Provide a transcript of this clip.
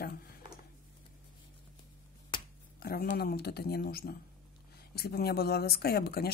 Равно нам вот это не нужно. Если бы у меня была доска, я бы, конечно,